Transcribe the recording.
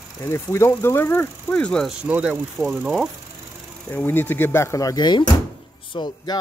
And if we don't deliver, please let us know that we've fallen off and we need to get back on our game. So, guys.